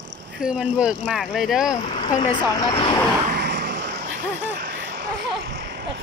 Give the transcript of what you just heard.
คือมัน work มากเลยเด้อเพิ่งได้2 นาทีเอง